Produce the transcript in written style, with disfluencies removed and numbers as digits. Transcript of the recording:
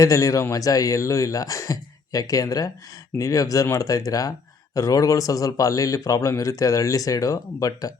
ಮಂಡ್ಯದಲ್ಲಿರೋ ಮಜಾ ಎಲ್ಲೂ ಇಲ್ಲ. ಯಾಕೆ ಅಂದರೆ ನೀವೇ ಅಬ್ಸರ್ವ್ ಮಾಡ್ತಾ ಇದ್ದೀರಾ, ರೋಡ್ಗಳು ಸ್ವಲ್ಪ ಸ್ವಲ್ಪ ಅಲ್ಲಿ ಇಲ್ಲಿ ಪ್ರಾಬ್ಲಮ್ ಇರುತ್ತೆ, ಅದು ಹಳ್ಳಿ ಸೈಡು. ಬಟ್.